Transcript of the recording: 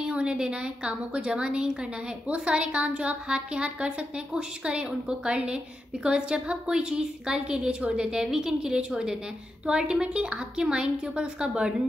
होने देना है, कामों को जमा नहीं करना है। वो सारे काम जो आप हाथ के हाथ कर सकते हैं, कोशिश करें उनको कर लें, because जब आप कोई चीज़ कल के लिए छोड़ देते हैं, वीकेंड के लिए छोड़ देते हैं, तो अल्टीमेटली आपके माइंड के ऊपर उसका बर्डन।